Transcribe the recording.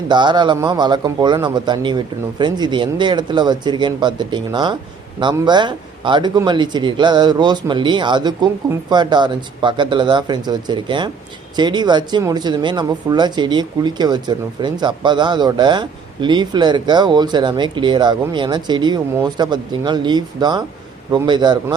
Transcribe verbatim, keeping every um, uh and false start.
தாராளமாக வழக்கம் போல் நம்ம தண்ணி விட்டுடணும் ஃப்ரெண்ட்ஸ். இது எந்த இடத்துல வச்சுருக்கேன்னு பார்த்துட்டிங்கன்னா, நம்ம அடுக்கு மல்லி செடி இருக்குல்ல, அதாவது ரோஸ் மல்லி, அதுக்கும் கும்ஃபாட் ஆரஞ்சு பக்கத்தில் தான் ஃப்ரெண்ட்ஸ் வச்சுருக்கேன். செடி வச்சு முடிச்சதுமே நம்ம ஃபுல்லாக செடியை குளிக்க வச்சிடணும் ஃப்ரெண்ட்ஸ். அப்போ தான் அதோட லீஃபில் இருக்க ஹோல்ஸ் எல்லாமே கிளியர் ஆகும். ஏன்னா செடி மோஸ்ட்டாக பார்த்துட்டிங்கன்னா லீஃப் தான் ரொம்ப இதாக இருக்கணும்.